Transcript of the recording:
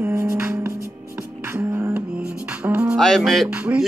I admit,